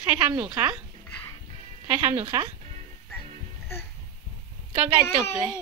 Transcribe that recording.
ใครทำหนูคะ ใครทำหนูคะ ก็ใกล้จบเลย